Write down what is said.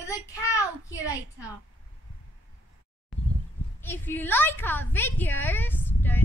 The calculator. If you like our videos, don't